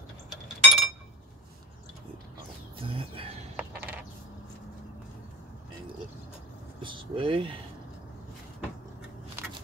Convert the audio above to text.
That. Angle it this way.